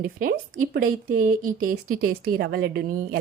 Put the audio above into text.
friends, ఇప్పుడైతే ఈ tasty tasty రవ్వ లడ్డుని